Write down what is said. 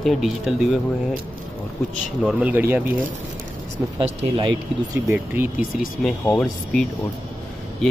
Digital दिए हुए हैं और कुछ नॉर्मल घड़ियाँ भी है। इसमें फर्स्ट है लाइट की, दूसरी बैटरी, तीसरी इसमें हॉवर स्पीड और ये।